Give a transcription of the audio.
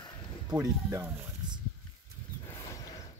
Pull it downwards.